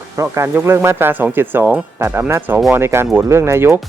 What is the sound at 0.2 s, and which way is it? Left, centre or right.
Speech, right.